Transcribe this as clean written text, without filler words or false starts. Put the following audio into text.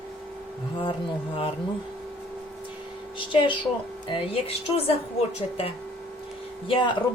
Гарно, гарно. Ще що, якщо захочете, я